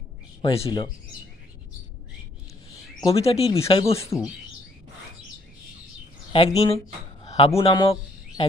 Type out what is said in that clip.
হয়েছিল। কবিতাটির বিষয়বস্তু, একদিন হাবু নামক এক